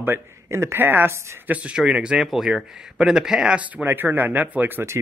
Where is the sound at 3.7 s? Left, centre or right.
Right.